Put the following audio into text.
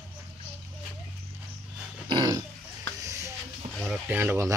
ଆମର ଟେଣ୍ଟ ବନ୍ଧା।